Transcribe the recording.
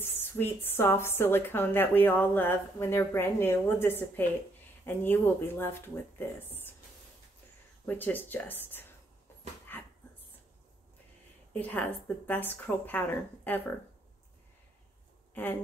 Sweet, soft silicone that we all love when they're brand new will dissipate, and you will be left with this, which is just fabulous. It has the best curl pattern ever. And